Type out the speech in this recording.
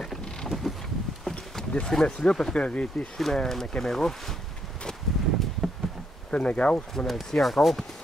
J'ai laissé ma là parce que j'ai été chez ma caméra. Pleine de gaz, je m'en ici encore.